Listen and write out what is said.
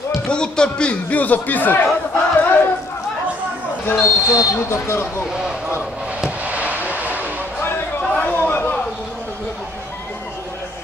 Какво го търпи? Бил записал. За последната минута вкарат гол.